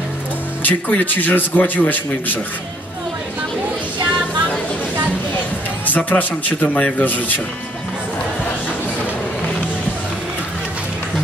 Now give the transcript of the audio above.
Dziękuję Ci, że zgładziłeś mój grzech. Zapraszam Cię do mojego życia.